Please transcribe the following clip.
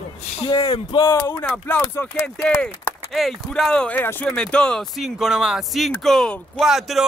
Tiempo, un aplauso, gente. Ey, jurado, ayúdenme todos. 5 nomás. 5, 4.